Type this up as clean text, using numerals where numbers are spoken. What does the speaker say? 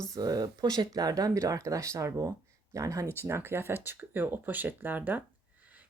Poşetlerden biri arkadaşlar bu. Yani hani içinden kıyafet çıkıyor o poşetlerden.